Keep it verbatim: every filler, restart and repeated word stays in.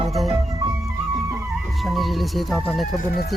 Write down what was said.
બધા શની રિલીઝ એ તો આપણને ખબર નથી.